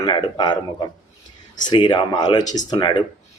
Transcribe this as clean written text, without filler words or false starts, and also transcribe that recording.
అన్నాడు ఆరుముగం. శ్రీరామ్ ఆలోచిస్తున్నాడు.